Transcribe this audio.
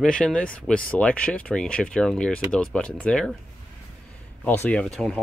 Mission this with select shift, where you can shift your own gears with those buttons there. Also, you have a tone.